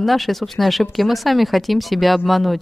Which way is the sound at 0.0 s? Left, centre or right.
Centre.